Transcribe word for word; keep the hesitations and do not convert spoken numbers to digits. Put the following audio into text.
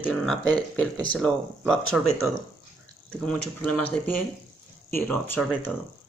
Tiene una piel que se lo, lo absorbe todo. Tengo muchos problemas de piel y lo absorbe todo.